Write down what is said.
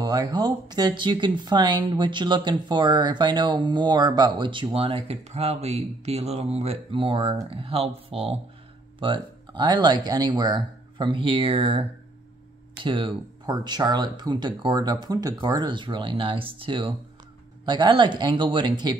I hope that you can find what you're looking for. If I know more about what you want, I could probably be a little bit more helpful. But I like anywhere from here to Port Charlotte, Punta Gorda. Punta Gorda is really nice too. Like, I like Englewood and Cape